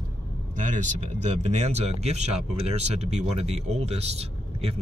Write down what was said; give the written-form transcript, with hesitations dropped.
That is the Bonanza gift shop over there, said to be one of the oldest, if